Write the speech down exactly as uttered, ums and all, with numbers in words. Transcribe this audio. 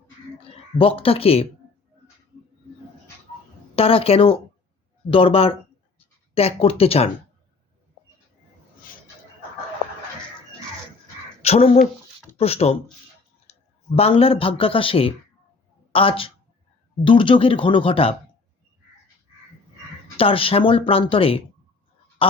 বক্তাকে? তারা কেন দরবার ত্যাগ করতে চান? ছ নম্বর প্রশ্ন, বাংলার ভাগ্যাকাশে আজ দুর্যোগের ঘনঘটা, তার শ্যামল প্রান্তরে।